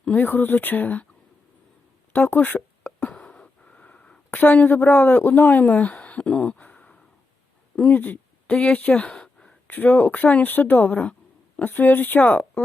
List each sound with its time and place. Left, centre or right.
0.0 s speech: left
2.1 s speech: left
3.0 s a sound: centre
4.4 s speech: left
6.2 s a sound: left
8.5 s speech: left
9.6 s speech: left